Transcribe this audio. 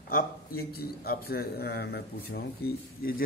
आप एक चीज आपसे मैं पूछ रहा हूँ कि ये।